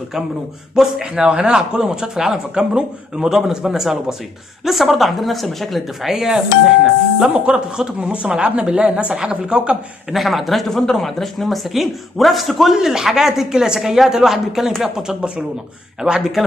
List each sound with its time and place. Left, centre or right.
0.8 s a man's voice: centre
6.0 s speech: centre
7.3 s a man's voice: right
10.1 s speech: centre
12.7 s speech: centre
16.0 s a man's voice: right
16.4 s speech: centre